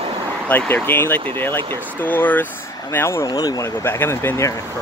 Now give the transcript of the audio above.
Like their games, like they like their stores. I mean, I wouldn't really want to go back. I haven't been there in